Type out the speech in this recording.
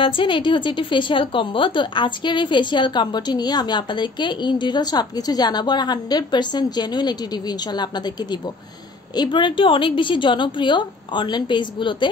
পাচ্ছেন এটি হচ্ছে একটি ফেসিয়াল কম্বো। তো আজকের এই ফেসিয়াল কম্বোটি নিয়ে আমি আপনাদেরকে ইন ডিটেল সবকিছু জানাবো আর 100% জেনুইন একটি রিভিউ ইনশাল্লাহ আপনাদেরকে দিব। এই প্রোডাক্টটি অনেক বেশি জনপ্রিয় অনলাইন পেজগুলোতে।